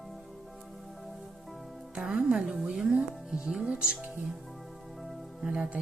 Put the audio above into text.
Та малюємо гілочки. Малята.